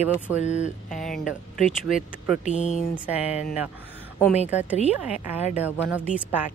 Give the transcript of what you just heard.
Flavorful and rich with proteins and omega-3, I add one of these packets.